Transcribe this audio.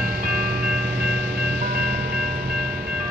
(no speech)